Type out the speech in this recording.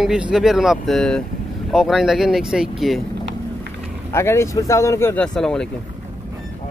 500 ga berilmabdi. Oq rangdagi Nexia 2. Aka, nechi pul savdoni ko'rdi? Assalomu alaykum.